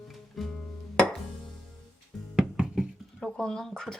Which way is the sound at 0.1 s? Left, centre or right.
Centre.